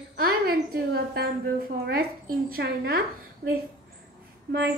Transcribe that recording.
I went to a bamboo forest in China with my